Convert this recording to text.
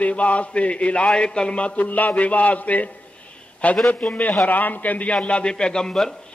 دے واسطے، اعلائے کلمۃ اللہ دے واسطے۔ حضرت ام حرام کہندیاں، اللہ دے پیغمبر۔